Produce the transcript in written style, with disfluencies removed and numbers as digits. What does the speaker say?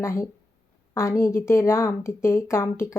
नाही आणि जिथे राम तिथे काम टिकत.